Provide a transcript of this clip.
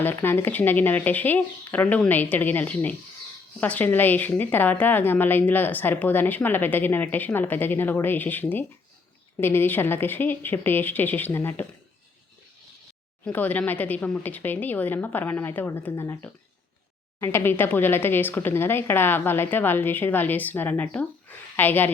దొరికిన అందుకే చిన్న గిన్నె పెట్టేసి, రెండు ఉన్నాయి ఇత్తడి గిన్నెలు చిన్నవి. ఫస్ట్ ఇందులో వేసింది, తర్వాత మళ్ళీ ఇందులో సరిపోదు అనేసి మళ్ళీ పెద్ద గిన్నె పెట్టేసి మళ్ళీ పెద్ద గిన్నెలో కూడా వేసేసింది. దీన్ని తీసి అందులోకేసి షిఫ్ట్ చేసి చేసేసింది అన్నట్టు. ఇంకా వదినమ్మ అయితే దీపం ముట్టించిపోయింది. ఈ వదినమ్మ పరమాన్నం అయితే వండుతుంది అన్నట్టు. అంటే మిగతా పూజలు అయితే చేసుకుంటుంది కదా, ఇక్కడ వాళ్ళైతే వాళ్ళు చేసేది వాళ్ళు చేస్తున్నారు అన్నట్టు. అయ్యగారు.